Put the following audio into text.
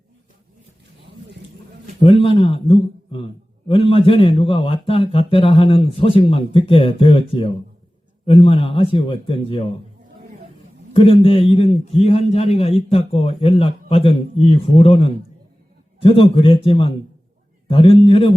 얼마 전에 누가 왔다 갔더라 하는 소식만 듣게 되었지요. 얼마나 아쉬웠던지요. 그런데 이런 귀한 자리가 있다고 연락받은 이후로는 저도 그랬지만 다른 여러분.